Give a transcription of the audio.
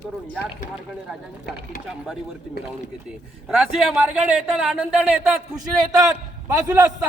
करून याच मार्गाने राजांच्या हत्तीच्या अंबारीवरती मिरवणूक येते. राजे या मार्गाने येतात, आनंदाने येतात, खुशीने येतात. बाजूला.